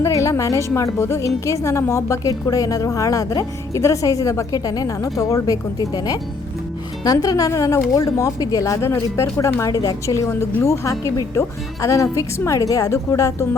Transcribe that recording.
ತೊಂದರೆ ಇಲ್ಲ, ಮ್ಯಾನೇಜ್ ಮಾಡ್ಬೋದು. ಇನ್ ಕೇಸ್ ನನ್ನ ಮಾಪ್ ಬಕೆಟ್ ಕೂಡ ಏನಾದರೂ ಹಾಳಾದರೆ ಇದರ ಸೈಜಿನ ಬಕೆಟನ್ನೇ ನಾನು ತೊಗೊಳ್ಬೇಕು ಅಂತಿದ್ದೇನೆ. ನಂತರ ನಾನು ನನ್ನ ಓಲ್ಡ್ ಮಾಪ್ ಇದೆಯಲ್ಲ, ಅದನ್ನು ರಿಪೇರ್ ಕೂಡ ಮಾಡಿದೆ. ಆ್ಯಕ್ಚುಲಿ ಒಂದು ಗ್ಲೂ ಹಾಕಿಬಿಟ್ಟು ಅದನ್ನು ಫಿಕ್ಸ್ ಮಾಡಿದೆ. ಅದು ಕೂಡ ತುಂಬ.